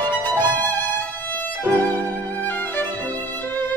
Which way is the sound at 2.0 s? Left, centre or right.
Left.